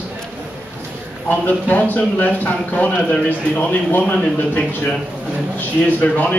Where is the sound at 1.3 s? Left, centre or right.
Left.